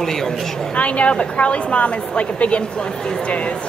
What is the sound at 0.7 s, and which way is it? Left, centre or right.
A woman's voice, left.